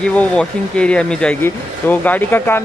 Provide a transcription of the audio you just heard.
वो वॉशिंग के एरिया में जाएगी। तो गाड़ी का काम।